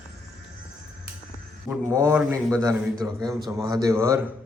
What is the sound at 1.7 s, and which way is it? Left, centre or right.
A man's voice, centre.